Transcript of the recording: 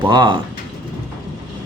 Bar.